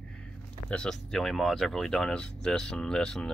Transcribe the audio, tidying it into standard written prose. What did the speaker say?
This is the only mods I've really done is this and this and